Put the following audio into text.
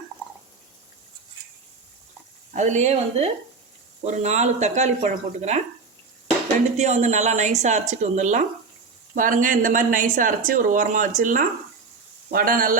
அதுலேயே வந்து ஒரு 4 தக்காளி பழம் போட்டுக்கிறேன். ரெண்டுத்தையும் வந்து நல்லா நைஸாக அரைச்சிட்டு வந்துடலாம். பாருங்கள், இந்த மாதிரி நைஸாக அரைச்சி ஒரு ஓரமாக வச்சிடலாம். வடை நல்லா.